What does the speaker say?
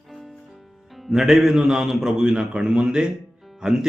ನಡೆವೆನು ನಾನು ಪ್ರಭುವಿನ ಕಣ್ಮುಂದೆ. ಅಂತ್ಯ.